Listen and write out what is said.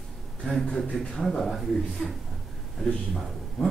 그냥 그렇게 하는 거야. 이렇게 알려주지 말고. 어?